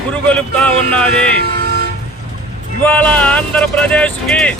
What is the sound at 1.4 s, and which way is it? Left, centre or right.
Toot, right.